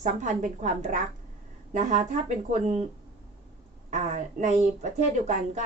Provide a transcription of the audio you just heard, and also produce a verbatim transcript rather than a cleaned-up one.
สัมพันธ์เป็นความรัก นะคะถ้าเป็นคนในประเทศเดียวกันก็